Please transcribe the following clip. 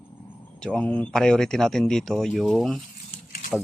So ang priority natin dito yung